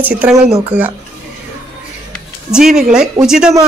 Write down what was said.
ചിത്രങ്ങൾ നോക്കുക. ജീവികളെ ഉചിതമായ